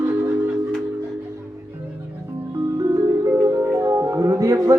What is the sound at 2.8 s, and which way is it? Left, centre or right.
Music, right.